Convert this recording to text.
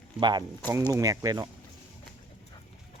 บ้านของลุงแม็กเลยเนาะ.